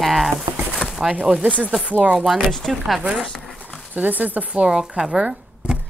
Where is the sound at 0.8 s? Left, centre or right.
Left.